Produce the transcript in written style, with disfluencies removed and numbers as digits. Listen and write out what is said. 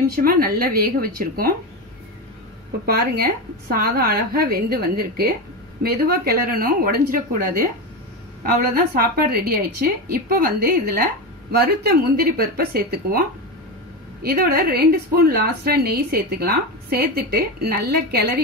நிமிஷமா நல்லா வேக வச்சிருக்கோம். இப்போ பாருங்க, சாதம் அழகா வெந்து வந்திருக்கு. மெதுவாக கிளறணும், உடஞ்சிடக்கூடாது. அவ்வளோதான், சாப்பாடு ரெடி ஆயிடுச்சு. இப்போ வந்து இதில் வறுத்த முந்திரி பருப்பை சேர்த்துக்குவோம். இதோட 2 ஸ்பூன் லாஸ்டாக நெய் சேர்த்துக்கலாம். சேர்த்துட்டு நல்லா கிளறி.